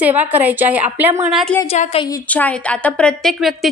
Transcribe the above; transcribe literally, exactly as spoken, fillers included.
सेवा करायची आहे. आपल्या मनातल्या ज्या काही इच्छा आहेत, आता प्रत्येक व्यक्ती.